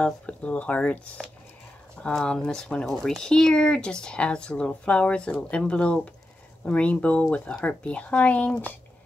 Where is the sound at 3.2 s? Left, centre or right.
Centre.